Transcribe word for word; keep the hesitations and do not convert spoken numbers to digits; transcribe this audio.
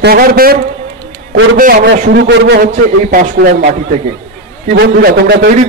পগার পর করব আমরা শুরু করব হচ্ছে এই পাঁশকুড়ার মাটি থেকে। কি বন্ধুরা, তোমরা তৈরি?